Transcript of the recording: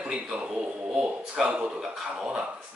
プリントの方法を使うことが可能なんです。